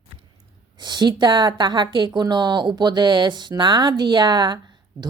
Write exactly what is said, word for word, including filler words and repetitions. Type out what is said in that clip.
সীতা তাহাকে কোনো উপদেশ না দিয়া।